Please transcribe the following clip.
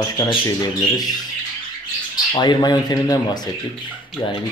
Başka ne söyleyebiliriz? Ayırma yönteminden bahsettik. Yani bir